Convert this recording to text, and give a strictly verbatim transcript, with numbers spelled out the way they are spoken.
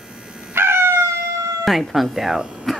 I punked out.